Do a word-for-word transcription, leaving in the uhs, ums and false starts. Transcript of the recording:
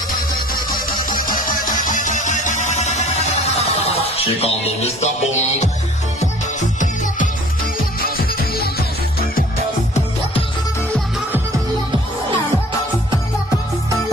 She call me Mister Boom.